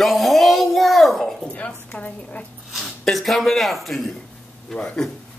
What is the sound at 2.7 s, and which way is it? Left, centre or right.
Speech, centre.